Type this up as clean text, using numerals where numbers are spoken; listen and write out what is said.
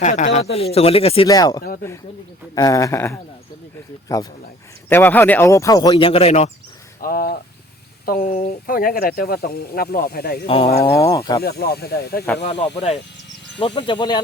แต่ว่าตัวนี้ สงวนลิขสิทธิ์แล้ว แต่ว่าตัวนี้จดลิขสิทธิ์ อ่า จดลิขสิทธิ์ ครับ แต่ว่าเผาเนี่ยเอาเผาของอีหยังก็ได้เนาะ ต้องเผาหยังก็ได้แต่ว่าต้องนับรอบให้ได้คือ อ๋อครับ ต้องเลือกรอบให้ได้ ถ้าเกิดว่ารอบบ่ได้รถมันจะบ่แล่น